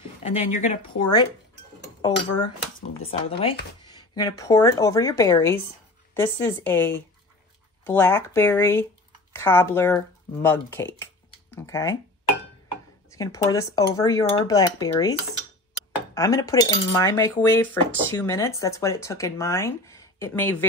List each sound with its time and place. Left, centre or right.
0.2 s speech: centre
13.1 s speech: centre
16.2 s speech: centre